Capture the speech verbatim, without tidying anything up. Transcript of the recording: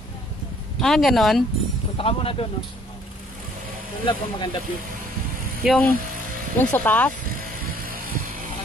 Ah, ganon. Punta ka muna doon, no? Doon lang po maganda view. Yung, yung sa taas?